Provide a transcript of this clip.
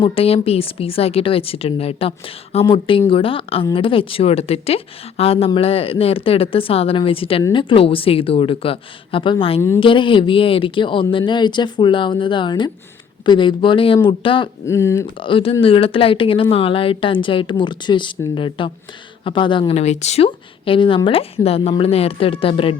മുട്ട ഞാൻ പീസ് പീസാക്കിയിട്ട് വെച്ചിട്ടുണ്ട് കേട്ടോ. ആ മുട്ടയും കൂടെ അങ്ങോട്ട് വെച്ച് കൊടുത്തിട്ട് ആ നമ്മൾ നേരത്തെ എടുത്ത സാധനം വെച്ചിട്ട് തന്നെ ക്ലോസ് ചെയ്ത് കൊടുക്കുക. അപ്പം ഭയങ്കര ഹെവി ആയിരിക്കും, ഒന്നെന്നെ കഴിച്ചാൽ ഫുള്ളാവുന്നതാണ്. അപ്പോൾ ഇതുപോലെ ഞാൻ മുട്ട ഒരു നീളത്തിലായിട്ട് ഇങ്ങനെ നാലായിട്ട് അഞ്ചായിട്ട് മുറിച്ച് വെച്ചിട്ടുണ്ട് കേട്ടോ. അപ്പോൾ അതങ്ങനെ വെച്ചു. ഇനി നമ്മൾ നേരത്തെ എടുത്ത ബ്രെഡ്.